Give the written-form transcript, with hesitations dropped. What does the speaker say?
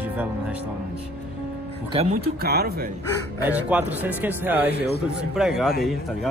De vela no restaurante. Porque é muito caro, velho. É de 400, 500 reais. Eu tô desempregado aí, tá ligado?